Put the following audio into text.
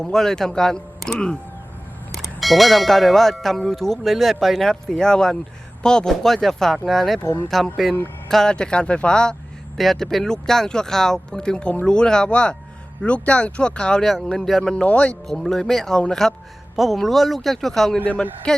ผมก็ทำการแบบว่าทำ YouTube เรื่อยๆไปนะครับ4-5 วัน พ่อผมก็จะฝากงานให้ผมทำเป็นข้าราชการไฟฟ้า แต่อาจจะเป็นลูกจ้างชั่วคราวเพิ่งถึงผมรู้นะครับว่าลูกจ้างชั่วคราวเนี่ยเงินเดือนมันน้อย ผมเลยไม่เอานะครับ เพราะผมรู้ว่าลูกจ้างชั่วคราวเงินเดือนมันแค่